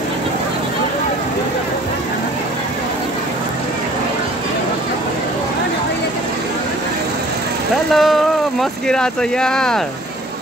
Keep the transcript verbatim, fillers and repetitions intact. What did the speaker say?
Hello, मस्किरहेछ यहाँ।